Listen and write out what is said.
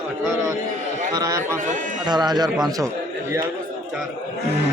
18,500. 18,500. 4.